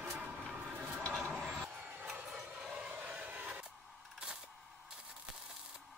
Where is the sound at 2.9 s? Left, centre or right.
Centre.